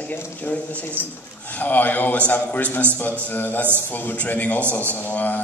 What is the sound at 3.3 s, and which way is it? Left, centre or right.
A man's voice, left.